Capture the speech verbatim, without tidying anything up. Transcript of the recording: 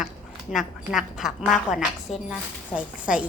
หนักหนักผักมากกว่าหนักเส้นนะ ใส่ใส่